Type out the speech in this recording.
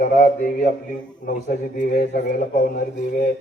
करा. देवी आपली नवसाची देवी आहे, सगळ्याला पावणारी देवी आहे.